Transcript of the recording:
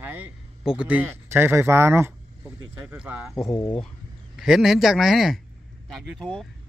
ปกติใช้ไฟฟ้าเนาะ ปกติใช้ไฟฟ้า โอ้โห เห็นจากไหนเนี่ย จาก YouTube.